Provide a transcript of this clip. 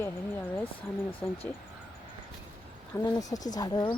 आहे यावेळेस अननसाची झाडं.